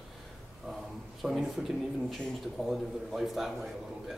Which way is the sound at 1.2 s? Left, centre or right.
Centre.